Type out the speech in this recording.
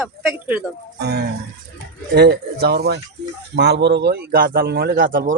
Packet করে দাও। Zahor bái, mal boro goi, gazal noóile gazal boro.